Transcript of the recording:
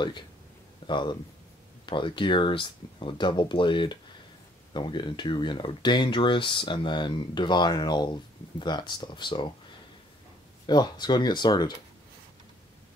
Like, probably Gears, Devil Blade. Then we'll get into, you know, Dangerous, and then Divine and all of that stuff. So, yeah, let's go ahead and get started.